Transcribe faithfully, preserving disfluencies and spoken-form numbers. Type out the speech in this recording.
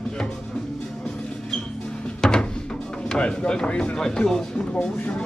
Dwa jeden, tak? Kurwa,